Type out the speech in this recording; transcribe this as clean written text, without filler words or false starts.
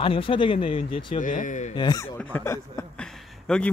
많이 하셔야 되겠네요, 이제 지역에. 예. 네, 이제 얼마 안 돼서요. 여기.